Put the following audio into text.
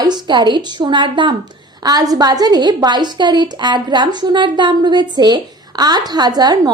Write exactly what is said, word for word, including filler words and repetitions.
বাইশ ক্যারেট সোনার দাম। আজ বাজারে বাইশ ক্যারেট এক গ্রাম সোনার দাম রয়েছে আট হাজার।